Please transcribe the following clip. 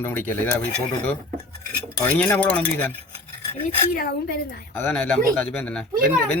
முடிக்கல. இதை அப்படி போட்டுவிட்டு இனி என்ன போடணும் சார்? சீரகமும் பெருங்காயம். அதான் எல்லாம் போட்டாச்சு. என்ன?